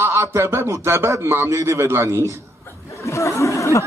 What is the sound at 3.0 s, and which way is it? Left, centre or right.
Chatter, left.